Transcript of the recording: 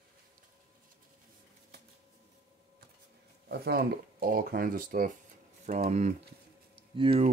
I found all kinds of stuff from you.